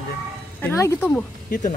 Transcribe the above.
Ada lagi tumbuh? Itu nah.